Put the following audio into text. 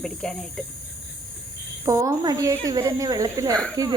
പിടിക്കാനായിട്ട്. പോകാൻ മടിയായിട്ട് ഇവരെന്നെ വെള്ളത്തിൽ ഇറക്കി.